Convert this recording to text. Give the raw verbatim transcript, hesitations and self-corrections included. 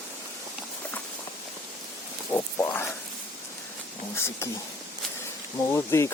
Опа. Ось який молодий.